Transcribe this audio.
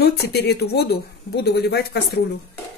Теперь эту воду буду выливать в кастрюлю.